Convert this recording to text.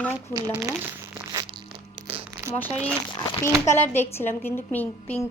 আর খুললাম না। মশারি পিঙ্ক কালার দেখছিলাম, কিন্তু পিঙ্ক।